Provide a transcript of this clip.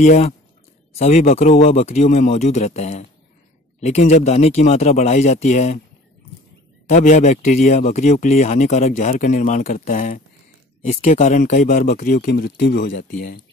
सभी बकरों व बकरियों में मौजूद रहता है, लेकिन जब दाने की मात्रा बढ़ाई जाती है तब यह बैक्टीरिया बकरियों के लिए हानिकारक जहर का निर्माण करता है। इसके कारण कई बार बकरियों की मृत्यु भी हो जाती है।